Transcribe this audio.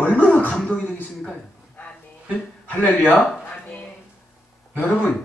얼마나 감동이 되겠습니까? 예? 할렐루야. 여러분.